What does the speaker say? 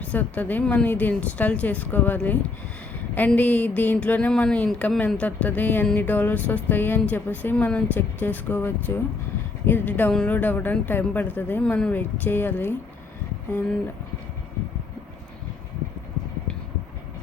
వస్తుంది. మనం ఇది ఇన్స్టాల్ చేసుకోవాలి. అండ్ దీంట్లోనే మన ఇన్కమ్ ఎంత వస్తుంది, ఎన్ని డాలర్స్ వస్తాయి అని చెప్పేసి మనం చెక్ చేసుకోవచ్చు. ఇది డౌన్లోడ్ అవ్వడానికి టైం పడుతుంది, మనం వెయిట్ చేయాలి. అండ్.